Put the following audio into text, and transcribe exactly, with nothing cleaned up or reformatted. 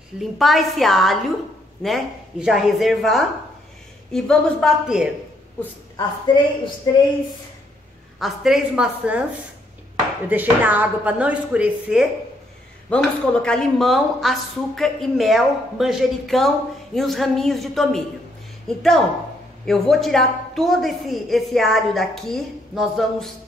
Limpar esse alho, né? E já reservar. E vamos bater os, as três, os três, as três maçãs. Eu deixei na água para não escurecer. Vamos colocar limão, açúcar e mel, manjericão e uns raminhos de tomilho. Então, eu vou tirar todo esse, esse alho daqui. Nós vamos